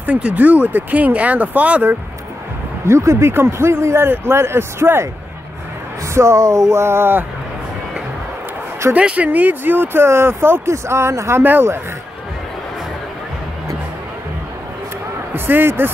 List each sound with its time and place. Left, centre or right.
0.0 s speech: right
2.9 s speech: right
6.1 s speech: right
8.9 s speech: right
15.3 s speech: right